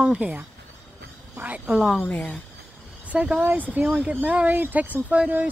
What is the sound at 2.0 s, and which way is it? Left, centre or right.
Speech, left.